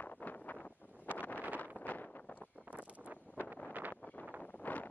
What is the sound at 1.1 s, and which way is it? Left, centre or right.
Wind noise, right.